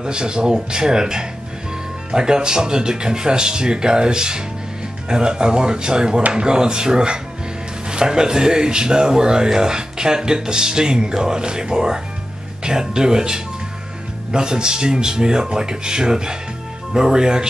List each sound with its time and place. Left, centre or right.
0.0 s speech: right